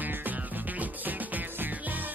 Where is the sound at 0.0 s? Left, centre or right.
Right.